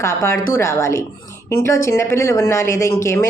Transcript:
కాపాడుతూ రావాలి. ఇంట్లో చిన్నపిల్లలు ఉన్నా లేదా ఇంకేమైనా.